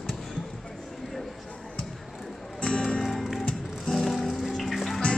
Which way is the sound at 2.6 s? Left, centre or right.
Centre.